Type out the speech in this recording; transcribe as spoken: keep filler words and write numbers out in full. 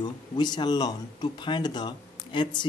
We shall learn to find the H C.